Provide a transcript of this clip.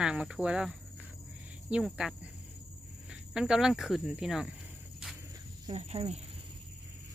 หมากถั่วแล้ว ยุงกัด มันกำลังขึ้นพี่น้อง นะทางนี้